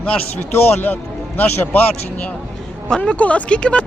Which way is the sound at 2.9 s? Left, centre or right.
Centre.